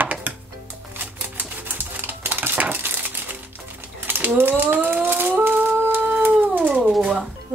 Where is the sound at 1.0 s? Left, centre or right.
Right.